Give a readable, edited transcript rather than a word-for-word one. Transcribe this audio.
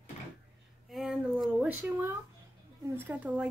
And the little wishing well. And it's got the like.